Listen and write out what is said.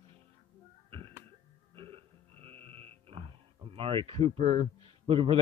Amari Cooper looking for